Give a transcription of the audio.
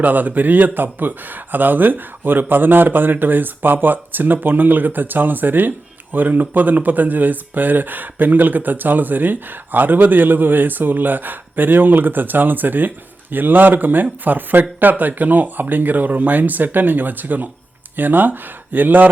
அது பெரிய தப்பு. அதாவது ஒரு 16-18 வயசு பாப்பா சின்ன பொண்ணுங்களுக்கு தைச்சாலும் சரி, ஒரு 30-35 வயசு பெண்களுக்கு தைச்சாலும் சரி, 60-70 வயசு உள்ள பெரியவங்களுக்கு தைச்சாலும் சரி, எல்லாருக்குமே பர்ஃபெக்டாக தைக்கணும் அப்படிங்கிற ஒரு மைண்ட் செட்டை நீங்கள் வச்சுக்கணும். ஏன்னா எல்லா